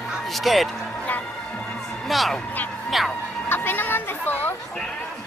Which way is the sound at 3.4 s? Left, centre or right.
Left.